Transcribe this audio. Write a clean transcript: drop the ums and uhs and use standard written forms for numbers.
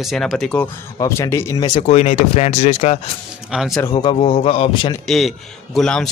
सेनापति को, option D इनमें से कोई नहीं। तो फ्रेंड्स जो इसका आंसर होगा वो होगा ऑप्शन ए, Ghulam.